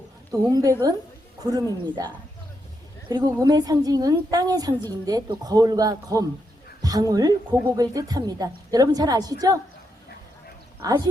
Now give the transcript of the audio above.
또 운백은 구름입니다. 그리고 음의 상징은 땅의 상징인데 또 거울과 검, 방울, 곡옥을 뜻합니다. 여러분 잘 아시죠?